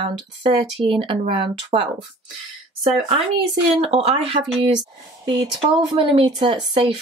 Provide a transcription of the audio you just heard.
Round 13 and round 12. So I'm using, or I have used, the 12mm Safe.